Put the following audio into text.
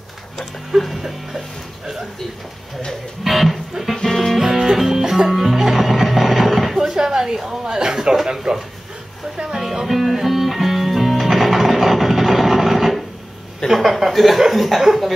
ผู้ช่วยมาริโอมาแล้ว น้ำกรดน้ำกรด ผู้ช่วยมาริโอมาแล้ว เป็น เกลือเนี่ย